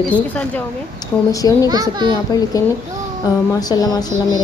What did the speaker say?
किसके साथ जाओगे? वो मैं शेयर नहीं कर सकती यहाँ पर, लेकिन माशाल्लाह माशाल्लाह मेरा।